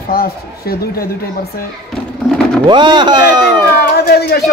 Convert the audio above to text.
First, সে দুইটাই দুইটাই পারছে। ওয়াও! রাজা, এদিকে।